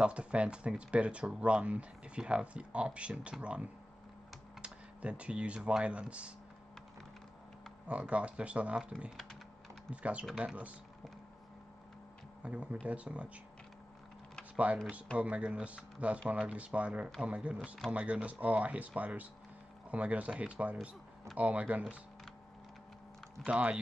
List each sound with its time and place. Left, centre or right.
0.0 s speech: right
7.9 s speech: right
12.4 s speech: right
15.1 s speech: right
23.4 s speech: right